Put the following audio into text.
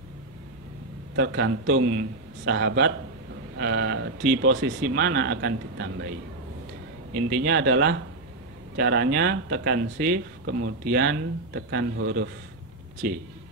Tergantung sahabat di posisi mana akan ditambahi. Intinya adalah caranya tekan shift kemudian tekan huruf J.